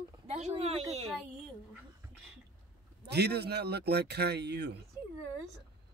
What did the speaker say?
That's why you look like Caillou. He does not look like Caillou. Yes, he does.